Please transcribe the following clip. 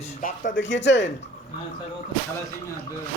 Doctor দেখিয়েছেন? হ্যাঁ sir, ও তো থ্যালাসেমিয়া।